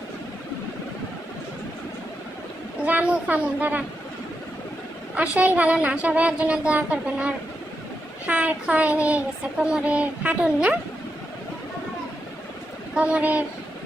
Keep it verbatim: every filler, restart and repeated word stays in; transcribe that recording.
জামু খামু, দাঁড়া। আর শরীর ভালো না, সবাই ওর জন্য দোয়া করবেন। আর হাড় ক্ষয় হয়ে গেছে, কোমরের হাঁটুর না, কোমরের।